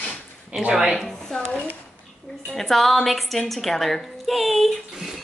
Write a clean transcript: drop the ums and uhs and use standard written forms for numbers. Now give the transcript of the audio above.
Enjoy. Wow. It's all mixed in together. Yay!